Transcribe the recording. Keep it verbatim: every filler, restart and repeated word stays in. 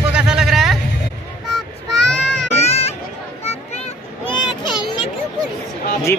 आपको कैसा लग रहा है? पापा, पापा, ये खेलने की कुर्सी। जी।